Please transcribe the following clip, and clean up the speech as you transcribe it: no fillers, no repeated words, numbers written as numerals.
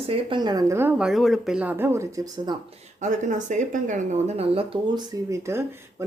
சேப்பங்கிழங்குல வழுவழுப்பு இல்லாத ஒரு சிப்ஸு தான். அதுக்கு நான் சேப்பங்கிழங்கை வந்து நல்லா தோல் சீவிட்டு ஒரு